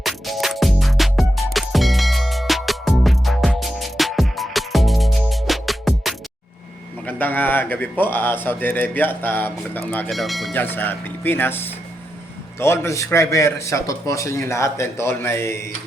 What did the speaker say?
Magandang gabi po, Saudi Arabia at magandang umaga daw po dyan sa Pilipinas. To all my subscriber, shoutout po sa inyo lahat and to all my